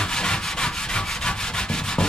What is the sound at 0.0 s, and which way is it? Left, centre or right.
Rub, centre.